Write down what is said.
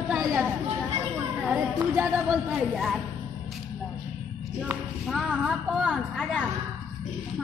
अरे तू ज्यादा बोलता है यार। हाँ हाँ पवन आजा।